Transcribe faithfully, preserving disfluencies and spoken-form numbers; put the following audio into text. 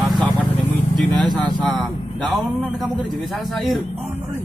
Salsa padane micin ae salsa. Ndak ono nek kamu kene jenenge salsa, Ir. Ono le.